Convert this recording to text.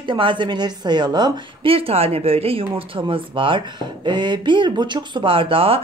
Malzemeleri sayalım. Bir tane böyle yumurtamız var. 1,5 su bardağı.